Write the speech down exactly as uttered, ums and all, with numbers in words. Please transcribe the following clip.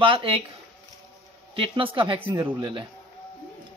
बाद एक टेटनस का वैक्सीन जरूर ले लें।